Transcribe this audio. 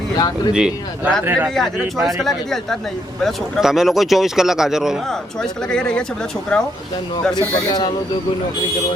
જી. રાત્રે બી હાજર, 24 કલાક એથી હલતા જ નહીં બધા છોકરાઓ. તમે લોકો 24 કલાક હાજર રહો છો? હા, 24 કલાક અહીંયા રહીએ છીએ, બધા છોકરાઓ દર્શન કરીએ છીએ. કોઈ નોકરી કરવા.